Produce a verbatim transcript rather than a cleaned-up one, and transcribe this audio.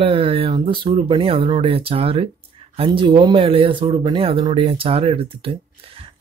வந்து சூடு பண்ணி அதனுடைய சாறு, அஞ்சு ஓம இலையை சூடு பண்ணி அதனுடைய சாறு எடுத்துட்டு.